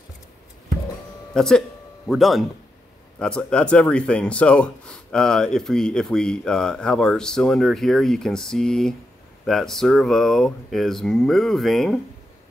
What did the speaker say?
That's it. We're done. That's everything. So if we have our cylinder here, you can see that servo is moving.